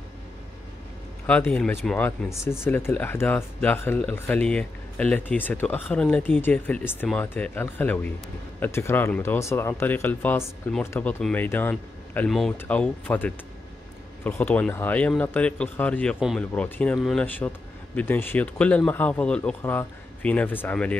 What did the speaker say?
هذه المجموعات من سلسلة الأحداث داخل الخلية التي ستؤخر النتيجة في الاستماتة الخلوية. التكرار المتوسط عن طريق الفاص المرتبط بميدان الموت أو FADD. في الخطوة النهائية من الطريق الخارجي يقوم البروتين المنشط بتنشيط كل المحافظ الأخرى في نفس عملية.